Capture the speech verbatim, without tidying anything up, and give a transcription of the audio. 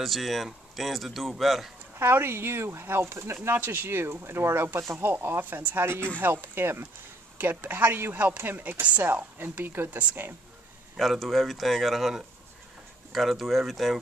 And things to do better. How do you help, not just you, Eduardo, but the whole offense? How do you help him get, how do you help him excel and be good this game? Gotta do everything, got a hundred, gotta do everything.